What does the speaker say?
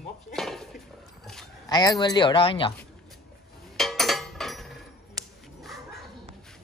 Anh ơi, nguyên liệu đâu anh nhỉ?